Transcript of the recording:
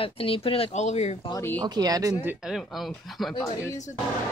And you put it like all over your body. Okay, I didn't put it on my body.